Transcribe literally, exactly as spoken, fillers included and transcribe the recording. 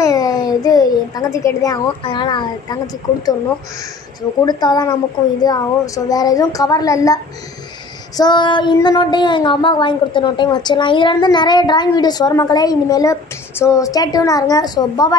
இது என் தங்கச்சி கேட்டுதே ஆகும். அதனால் நான் தங்கச்சி கொடுத்துடணும். ஸோ கொடுத்தா தான் நமக்கும் இது ஆகும். ஸோ வேறு எதுவும் கவரில் இல்லை. ஸோ இந்த நோட்டையும் எங்கள் அம்மாவுக்கு வாங்கி கொடுத்த நோட்டையும் வச்சிடலாம். இதுலேருந்து நிறைய ட்ராயிங் வீடியோஸ் வரும் மக்களே இனிமேல். ஸோ ஸ்டேட்யூனாக இருங்க. So bye.